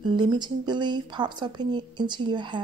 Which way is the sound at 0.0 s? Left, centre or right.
Centre.